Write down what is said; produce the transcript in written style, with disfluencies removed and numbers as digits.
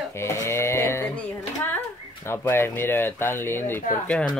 Este niño, ajá. No, pues mire, tan lindo. ¿Y por qué no?